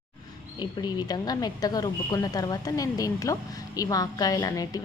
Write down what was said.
ఇప్పుడు ఈ విధంగా మెత్తగా రుబ్బుకున్న తర్వాత నేను దీంట్లో ఈ వాక్కాయలు అనేటివి.